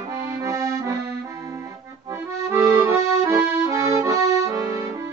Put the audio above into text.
(no speech)